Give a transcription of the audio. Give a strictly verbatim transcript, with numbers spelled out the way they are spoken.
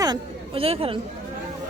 খারান, ওই জায়গায় খারান।